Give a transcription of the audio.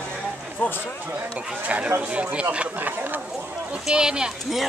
โอเคเนี่ย